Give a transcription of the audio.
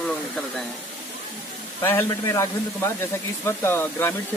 लोग निकल रहे हैं। मैं हेलमेट में राघवेंद्र कुमार, जैसा कि इस वक्त ग्रामीण।